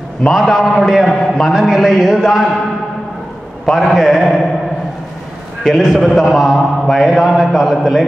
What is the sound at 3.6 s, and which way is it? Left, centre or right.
Speech, centre.